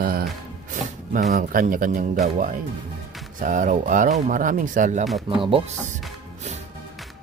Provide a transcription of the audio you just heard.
Mga kanya-kanyang gawain sa araw-araw. Maraming salamat, mga boss.